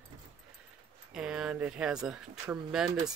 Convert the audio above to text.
And it has a tremendous